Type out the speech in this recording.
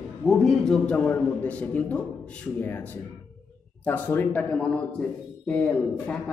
গভীর ঝোপ জঙ্গলের মধ্যে সে কিন্তু শুয়ে আছে। তার শরীরটাকে মনে হচ্ছে পেল, ফ্যাকা।